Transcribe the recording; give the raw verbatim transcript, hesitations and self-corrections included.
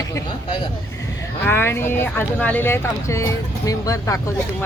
आणि अजून आलेले आहेत आमचे मेंबर, दाखवते तुम्हाला.